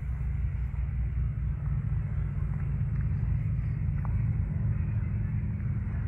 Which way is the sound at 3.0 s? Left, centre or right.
Centre.